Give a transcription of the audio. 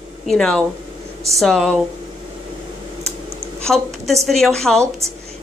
You know, so hope this video helped.